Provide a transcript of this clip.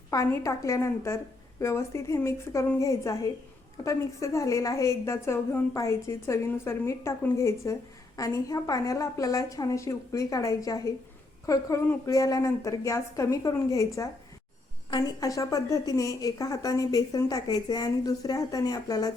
पाणी टाकल्यानंतर व्यवस्थित हे मिक्स करून घ्यायचं आहे. आता मिक्स झालेलं आहे. एकदा चव घेऊन पाहायची, चवीनुसार मीठ टाकून घ्यायचं आणि ह्या पाण्याला आपल्याला छान अशी उकळी काढायची आहे. खळखळून उकळी आल्यानंतर गॅस कमी करून घ्यायचा आणि अशा पद्धतीने एका हाताने बेसन टाकायचे आणि दुसऱ्या हाताने आपल्याला.